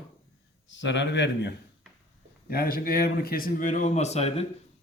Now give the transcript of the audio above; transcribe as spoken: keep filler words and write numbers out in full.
Zarar vermiyor. Yani şimdi eğer bunun kesimi böyle olmasaydı.